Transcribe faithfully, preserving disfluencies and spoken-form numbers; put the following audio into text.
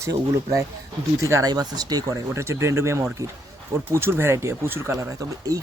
ওগুলো প্রায় দু থেকে আড়াই মাসে স্টে করে। ওটা হচ্ছে ডেন্ড্রোবিয়াম অর্কিড। ওর প্রচুর ভ্যারাইটি হয়, প্রচুর কালার হয়। তবে এই।